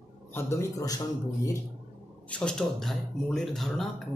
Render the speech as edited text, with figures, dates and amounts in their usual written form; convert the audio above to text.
মাধ্যমিক রসায়ন বইয়ের ষষ্ঠ অধ্যায় মৌলের ধারণা এবং